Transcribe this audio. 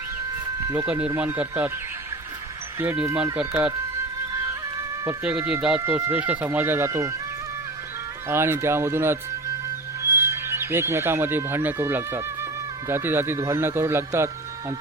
लोक निर्माण करतात, ते निर्माण करतात. प्रत्येकाची जात तो श्रेष्ठ समजला जातो आणि त्यामधूनच एकमेकामध्ये भांडणं करू लागतात, जाती जातीत भांडणं करू लागतात. आणि.